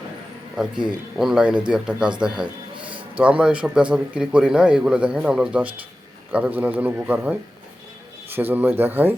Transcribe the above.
আর কি অনলাইনে দু একটা কাজ দেখায়। তো আমরা এসব বেচা বিক্রি করি না, এগুলো দেখাই না, আমরা জাস্ট আরেকজনের জন্য উপকার হয় সেজন্যই দেখাই।